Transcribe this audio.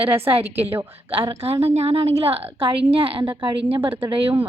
രസമായിരിക്കുമല്ലോ. കാരണം ഞാനാണെങ്കിൽ എന്റെ കഴിഞ്ഞ ബർത്ത്ഡേയും.